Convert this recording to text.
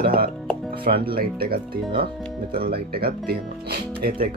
ඉස්සරහා front light එකක් තියෙනවා, මෙතන ලයිට් එකක් තියෙනවා. ඒත් එක්ක.